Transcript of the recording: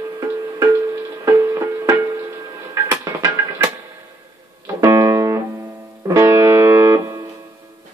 (no speech)